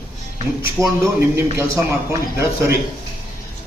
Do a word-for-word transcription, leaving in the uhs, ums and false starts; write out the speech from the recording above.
ಮುಚ್ಕೊಂಡು ನಿಮ್ಮ ನಿಮ್ಮ ಕೆಲಸ ಮಾಡ್ಕೊಂಡು ಇದ್ದರೆ ಸರಿ.